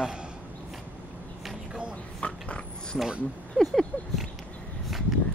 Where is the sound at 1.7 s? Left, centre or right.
Right.